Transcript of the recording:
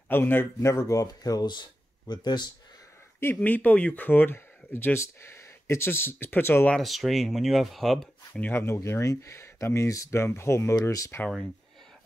I would never go up hills with this. Meepo, you could just, it puts a lot of strain. When you have hub and you have no gearing, that means the whole motor's powering.